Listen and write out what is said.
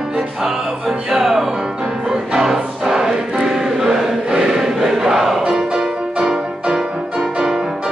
Ik hou van jou. Voor jou sta ik uren in de kou.